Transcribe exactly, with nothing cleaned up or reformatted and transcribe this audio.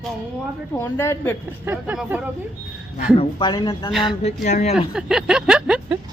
તો હું આ બેઠો, હોન્ડા જ બેઠો. હવે તમે ફરો ભઈ. અમે ઉપાડીને તને આમ ફેંકી આવીએ.